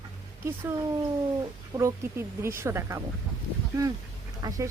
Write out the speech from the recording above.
কিছু প্রকৃতির দৃশ্য দেখাবো। আর সেই।